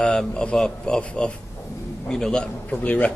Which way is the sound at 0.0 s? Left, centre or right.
Centre.